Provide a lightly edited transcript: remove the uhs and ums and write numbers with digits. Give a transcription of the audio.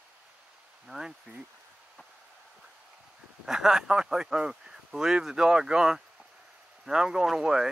9 feet. I don't know if you believe the doggone. Now I'm going away.